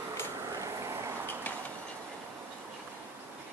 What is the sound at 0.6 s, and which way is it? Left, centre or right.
Vehicle, right.